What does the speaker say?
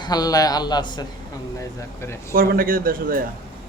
আল্লাহ আল্লাহ আছে, আল্লাহ যা করে। করবেন নাকি দেশে যায়?